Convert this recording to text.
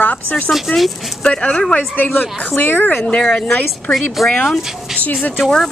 Drops or something, but otherwise they look clear and they're a nice pretty brown. She's adorable.